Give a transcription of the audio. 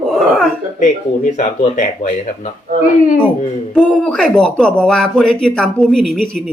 เลขปู่นี่สามตัวแตกบ่อยนะครับเนาะ เอ้า ปู่บ่เคยบอกตัว บอกว่าผู้ใดติดตามปู่มีหนี้มีสินนี่